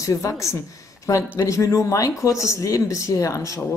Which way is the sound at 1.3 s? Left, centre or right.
Left.